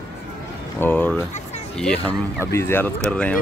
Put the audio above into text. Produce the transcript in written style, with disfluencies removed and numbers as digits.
और ये हम अभी ज़ियारत कर रहे हैं।